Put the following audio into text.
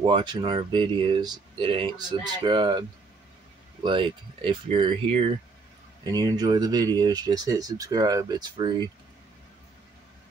Watching our videos that ain't subscribed. Like, if you're here and you enjoy the videos, just hit subscribe. It's free.